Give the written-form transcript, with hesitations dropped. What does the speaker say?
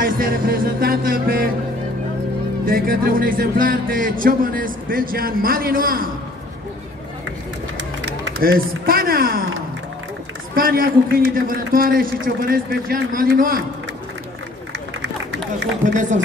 Este reprezentată de către un exemplar de ciobănesc belgian Malinois. Spania! Spania cu câinii de vânătoare și ciobănesc belgian Malinois. După cum puteți.